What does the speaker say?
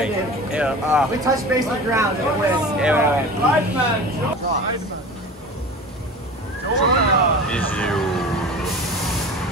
Yeah. We touched base on the ground and it went. Yeah. Issue.